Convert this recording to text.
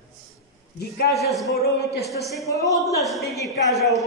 Ги кажа зборовите што секој од нас би ги кажал.